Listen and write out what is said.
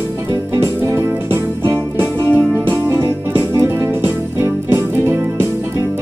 (no speech)